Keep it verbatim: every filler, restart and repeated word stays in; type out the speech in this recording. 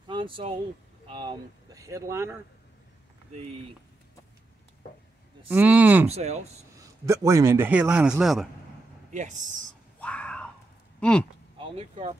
Console, um, the headliner, the, the seats Mm. themselves. The, wait a minute, the headliner's leather. Yes. Wow. Mm. All new carpet.